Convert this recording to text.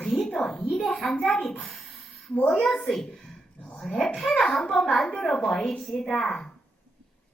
우리도 이래 한 자리 다 모였으니 노래패나 한번 만들어 보입시다.